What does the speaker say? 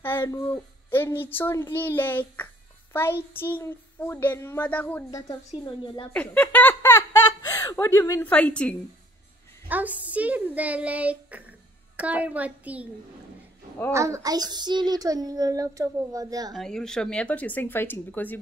And it's only like fighting, food and motherhood that I've seen on your laptop. What do you mean fighting? I've seen the like karma thing. Oh. I've seen it on your laptop over there. You'll show me. I thought you were saying fighting because you